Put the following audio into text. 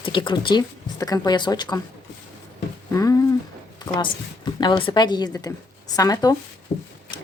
Такі круті, з таким поясочком. Клас. На велосипеді їздити. Саме то.